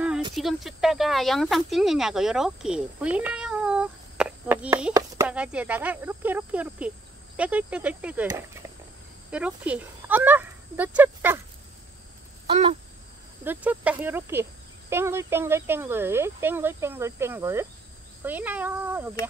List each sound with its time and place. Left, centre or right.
0.3 s speech: centre
12.4 s a sound: centre
13.4 s speech: centre